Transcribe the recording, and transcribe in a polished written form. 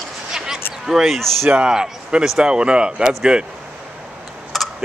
Great shot. Finish that one up. That's good.